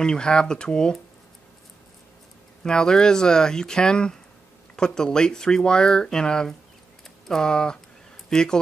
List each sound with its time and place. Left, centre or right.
0.0 s speech: centre
2.6 s speech: centre